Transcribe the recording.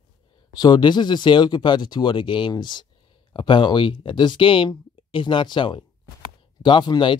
So this is the sales compared to two other games. Apparently, that this game is not selling. Gotham Knights.